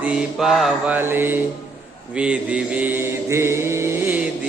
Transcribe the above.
దీపావళి, వీధి వీధి.